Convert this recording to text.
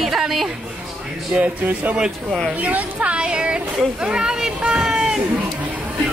Honey. Yes, it was so much fun. We look tired, but we're having fun.